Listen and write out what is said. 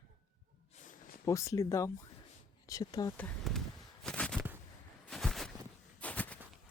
По слідам читати.